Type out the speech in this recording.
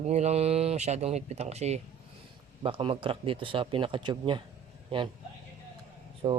Huwag nyo lang masyadong higpitan kasi baka mag-crack dito sa pinaka-tube niya. Yan. So,